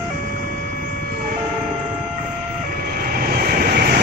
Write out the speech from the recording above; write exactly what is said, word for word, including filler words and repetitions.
(no speech)